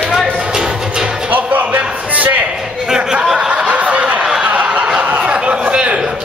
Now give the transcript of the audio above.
No problem, share.